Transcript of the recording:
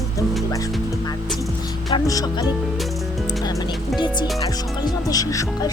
মধ্যে বাসনগুলো মাজছি, কারণ সকালে মানে উঠেছি আর সকালে না তো সেই সকাল।